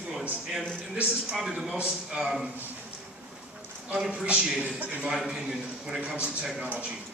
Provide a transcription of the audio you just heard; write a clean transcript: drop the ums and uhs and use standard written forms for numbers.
Influence, and this is probably the most unappreciated, in my opinion, when it comes to technology.